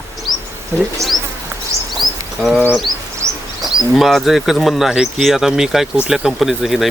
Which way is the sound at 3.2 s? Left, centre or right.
Right.